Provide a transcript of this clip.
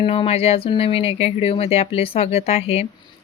माझ्या अजून नवीन एका व्हिडिओमध्ये आपले स्वागत आहे.